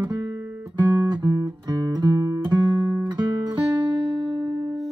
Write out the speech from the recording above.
(no speech)